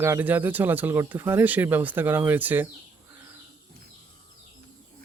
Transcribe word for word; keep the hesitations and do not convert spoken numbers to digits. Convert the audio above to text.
গাড়ি যাতে চলাচল করতে পারে সেই ব্যবস্থা করা হয়েছে।